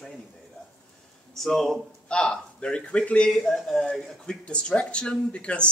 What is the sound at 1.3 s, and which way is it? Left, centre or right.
Speech, centre.